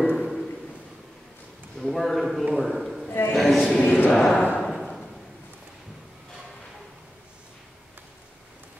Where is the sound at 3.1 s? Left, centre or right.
Left.